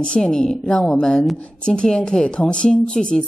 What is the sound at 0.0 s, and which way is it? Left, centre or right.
A woman's voice, left.